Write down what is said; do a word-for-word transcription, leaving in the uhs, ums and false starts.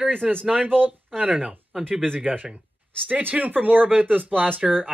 And it's nine volt? I don't know. I'm too busy gushing. Stay tuned for more about this blaster.